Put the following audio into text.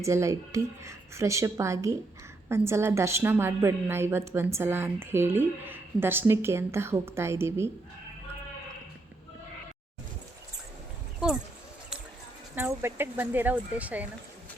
ಎಲ್ಲ ಇಟ್ಟು ಫ್ರೆಶಪ್ ಆಗಿ ಒಂದ್ಸಲ ದರ್ಶನ ಮಾಡಿಬಿಡೋಣ ಇವತ್ತು ಒಂದ್ಸಲ ಅಂತ ಹೇಳಿ ದರ್ಶನಕ್ಕೆ ಅಂತ ಹೋಗ್ತಾ ಇದ್ದೀವಿ. ಓ, ನಾವು ಬೆಟ್ಟಕ್ಕೆ ಬಂದಿರೋ ಉದ್ದೇಶ ಏನು?